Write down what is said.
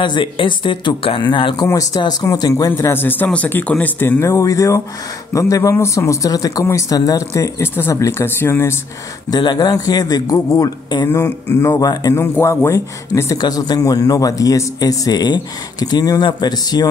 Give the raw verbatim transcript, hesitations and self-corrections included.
De este tu canal. ¿Cómo estás? ¿Cómo te encuentras? Estamos aquí con este nuevo video donde vamos a mostrarte cómo instalarte estas aplicaciones de la gran G de Google en un Nova, en un Huawei. En este caso tengo el Nova diez S E, que tiene una versión.